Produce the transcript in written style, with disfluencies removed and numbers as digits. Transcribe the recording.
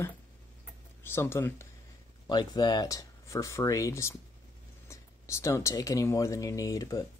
Something like that for free. Just don't take any more than you need, but.